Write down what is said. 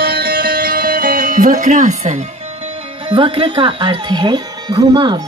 वक्रासन। वक्र का अर्थ है घुमाव।